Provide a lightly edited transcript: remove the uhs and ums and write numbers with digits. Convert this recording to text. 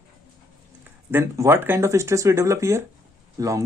Then what kind of stress will develop here? Long.